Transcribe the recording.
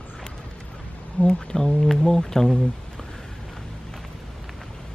モフちゃん、モフちゃん。